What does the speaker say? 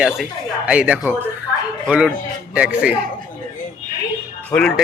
আসি। এই দেখো হলুদ ট্যাক্সি, হলুদ।